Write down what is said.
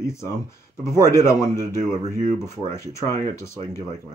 Eat some. But before I did, I wanted to do a review before actually trying it, just so I can give like my